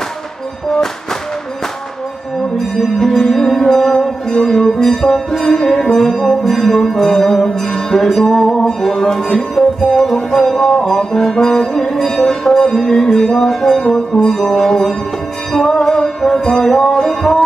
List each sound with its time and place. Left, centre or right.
3.1 s music: centre